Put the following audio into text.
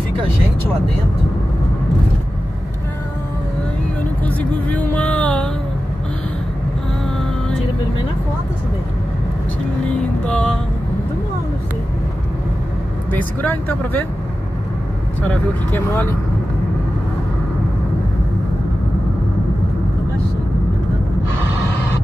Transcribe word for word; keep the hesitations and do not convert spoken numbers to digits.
Fica gente lá dentro. Ai, eu não consigo filmar. Ai. Tira pelo menos a foto, isso daí. Que linda. Muito mole, sim. Vem segurar então pra ver. A senhora viu o que que é mole? Tô baixinho.